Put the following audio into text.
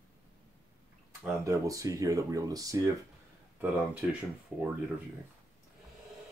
And we'll see here that we're able to save that annotation for later viewing.